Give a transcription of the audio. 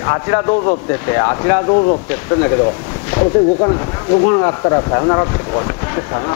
あちらどうぞって言って、あちらどうぞって言ってんだけど、この手動かなかったらさよならってこうやってさよなら。